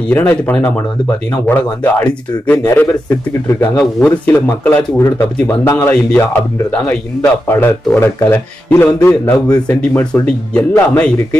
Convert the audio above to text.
2012ஆம் ஆண்டு வந்து பாத்தீங்கன்னா உலகம் வந்து அழிஞ்சிட்டு இருக்கு, நிறைய பேர் செத்துக்கிட்டு இருக்காங்க. ஒரு சில மக்களாச்சும் உயிரோட தப்பிச்சு வந்தாங்களா இல்லையா அப்படின்றதாங்க இந்த படத்தோட கதை. இதுல வந்து லவ், சென்டிமெண்ட் சொல்லிட்டு எல்லாமே இருக்கு.